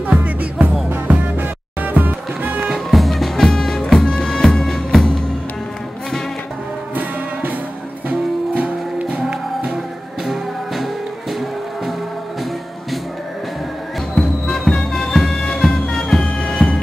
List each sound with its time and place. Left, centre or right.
0.1 s music: right
2.9 s music: centre
8.1 s music: right
10.2 s music: centre
14.1 s music: centre